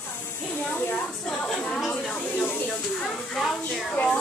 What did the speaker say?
No, we don't. We don't do.